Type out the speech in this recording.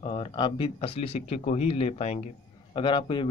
और आप भी असली सिक्के को ही ले पाएंगे। अगर आपको ये।